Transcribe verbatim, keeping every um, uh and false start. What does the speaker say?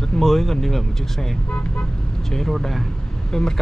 Rất mới, gần như là một chiếc xe chế Roda. Về mặt.